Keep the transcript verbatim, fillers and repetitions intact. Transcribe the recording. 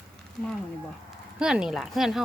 มองนี่บ่ เฮือนนี่ล่ะเฮือนเฮา